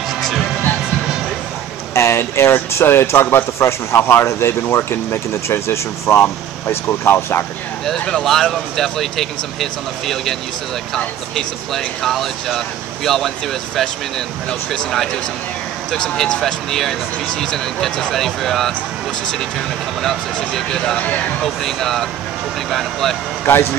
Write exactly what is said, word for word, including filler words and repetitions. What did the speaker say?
Two. And Eric, uh, talk about the freshmen. How hard have they been working, making the transition from high school to college soccer? Yeah, there's been a lot of them definitely taking some hits on the field, getting used to the, the pace of play in college. Uh, we all went through as freshmen, and I know Chris and I took some took some hits freshman year in the preseason, and it gets us ready for uh, Worcester City tournament coming up. So it should be a good uh, opening uh, opening round of play. Guys,